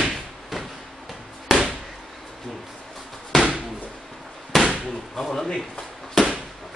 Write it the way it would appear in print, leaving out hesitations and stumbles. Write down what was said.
1, 1, 1. Vamos, Andy.